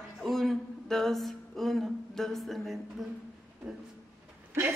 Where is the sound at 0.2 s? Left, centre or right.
Centre.